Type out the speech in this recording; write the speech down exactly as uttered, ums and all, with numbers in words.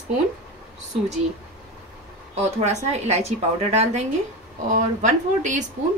Spoon सूजी और थोड़ा सा इलायची पाउडर डाल देंगे और one four teaspoon.